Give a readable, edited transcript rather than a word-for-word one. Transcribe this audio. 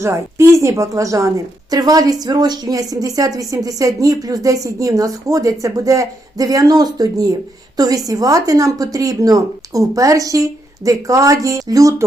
Пізні баклажани. Тривалість вирощування 70-80 днів плюс 10 днів на сходи, це буде 90 днів. То висівати нам потрібно у першій декаді лютого.